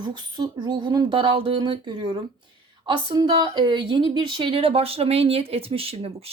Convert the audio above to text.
Ruhunun daraldığını görüyorum. Aslında yeni bir şeylere başlamaya niyet etmiş şimdi bu kişi.